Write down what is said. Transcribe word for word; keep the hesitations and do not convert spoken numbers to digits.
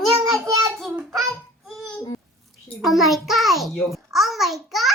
안녕하세요, 김타지. Oh my god. Oh my god.